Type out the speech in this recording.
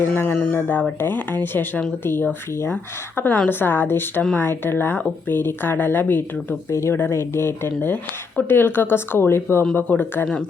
അങ്ങനെ ഒന്ന് ഇതാവട്ടെ. അതിന് ശേഷം നമുക്ക് തീ ഓഫ് ചെയ്യാം. അപ്പോൾ നമ്മുടെ സ്വാദിഷ്ടമായിട്ടുള്ള ഉപ്പേരി, കടല ബീട്രൂട്ട് ഉപ്പേരി ഇവിടെ റെഡി ആയിട്ടുണ്ട്. കുട്ടികൾക്കൊക്കെ സ്കൂളിൽ പോകുമ്പോൾ കൊടുക്കാൻ.